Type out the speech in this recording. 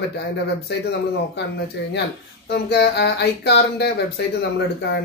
പറ്റുക. അതിന്റെ വെബ്സൈറ്റ് നമ്മൾ നോക്കുകയാണെന്ന് വെച്ച് കഴിഞ്ഞാൽ നമുക്ക് ഐക്കാറിന്റെ വെബ്സൈറ്റ് നമ്മൾ എടുക്കുകയാണെന്ന്.